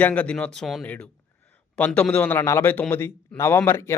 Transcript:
రాజ్యాంగ దినోత్సవం నేడు. 1949 నవంబర్.